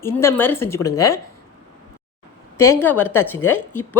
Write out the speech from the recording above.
இந்த மாதிரி செஞ்சு கொடுங்க. தேங்காய் வறுத்தாச்சுங்க. இப்போ